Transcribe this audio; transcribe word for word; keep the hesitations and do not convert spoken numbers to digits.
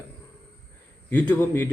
യൂട്യൂബും യൂട്യൂബ്.